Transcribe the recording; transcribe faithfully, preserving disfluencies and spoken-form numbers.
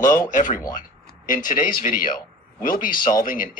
Hello everyone. In today's video, we'll be solving an